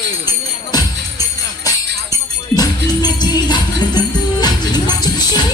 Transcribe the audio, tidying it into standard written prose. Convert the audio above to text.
ঢেকি নাচে।